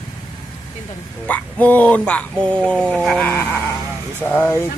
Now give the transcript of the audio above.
Pak Mun, Pak Mun. Usaha.